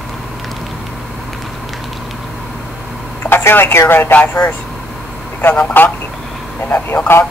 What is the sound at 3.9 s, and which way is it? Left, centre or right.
Speech, left.